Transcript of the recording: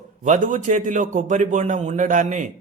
వధువు చేతిలో కొబ్బరి బొండం ఉండడాన్ని.